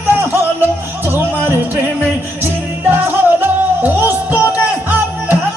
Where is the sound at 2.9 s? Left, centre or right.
Right.